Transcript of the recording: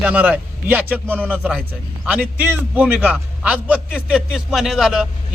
देणार आहे, याचक म्हणूनच राहायचं आहे. आणि तीच भूमिका आज 32-33 महिने झालं.